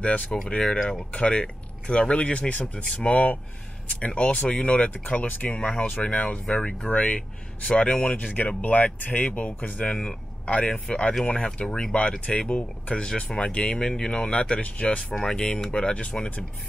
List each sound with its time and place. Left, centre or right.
0.0 s speech: left
15.1 s speech: centre